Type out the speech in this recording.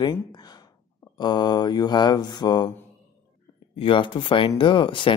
Ring, you have to find the center.